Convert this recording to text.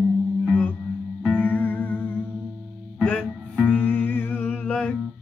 of you that feel like